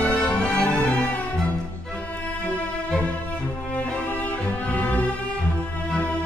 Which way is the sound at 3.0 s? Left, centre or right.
Left.